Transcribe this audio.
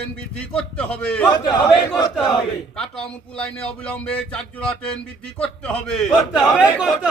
বৃদ্ধি করতে হবে। করতে হবে, করতে হবে। কাটোয়া আমোদপুর লাইনে অবিলম্বে 4 জোড়া ট্রেন বৃদ্ধি করতে হবে। করতে হবে, করতে।